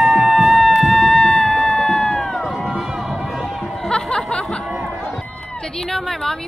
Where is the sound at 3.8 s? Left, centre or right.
Centre.